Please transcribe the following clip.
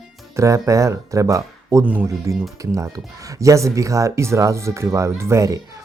Тепер треба одну людину в кімнату. Я забігаю і зразу закриваю двері.